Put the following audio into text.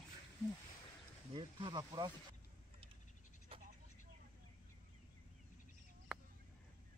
메타다 플러스.